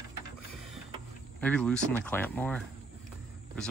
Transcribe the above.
Maybe loosen the clamp more.